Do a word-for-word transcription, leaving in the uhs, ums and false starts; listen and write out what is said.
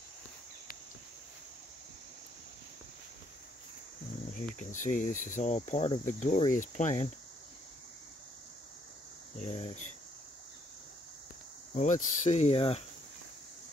As you can see, this is all part of the glorious plan. Yes. Well, let's see. Uh,